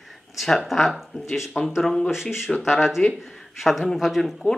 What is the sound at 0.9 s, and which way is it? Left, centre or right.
Speech, centre.